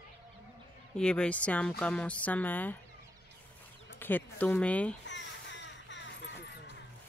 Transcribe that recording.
ये भाई शाम का मौसम है खेतों में।